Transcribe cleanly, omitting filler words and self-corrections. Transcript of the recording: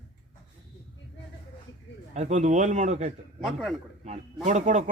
ಅದಕ್ಕೊಂದು ಹೋಲ್ ಮಾಡ್ಬೇಕಾಯ್ತು. ಮಕ್ಕಳನ್ನು ಕೊಡಿ. ಮಾಡಿ ಕೊಡು ಕೊಡು.